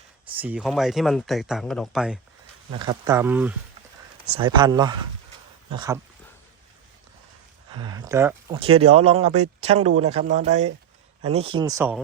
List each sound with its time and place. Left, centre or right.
0.3 s speech: centre
7.7 s speech: centre